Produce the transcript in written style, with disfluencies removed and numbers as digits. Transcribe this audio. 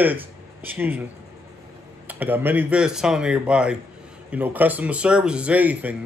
Excuse me. I got many vids telling everybody, you know, customer service is everything,